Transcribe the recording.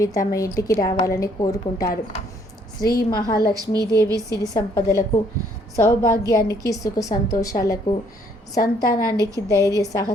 తమ ఇంటికి రావాలని కోరుకుంటారు. శ్రీ మహాలక్ష్మీదేవి సిరి సంపదలకు, సౌభాగ్యానికి, సుఖ సంతోషాలకు, సంతానానికి, ధైర్య.